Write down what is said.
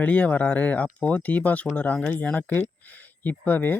வெளியே வராரு. அப்போது தீபா சொல்லுறாங்க, எனக்கு இப்போவே.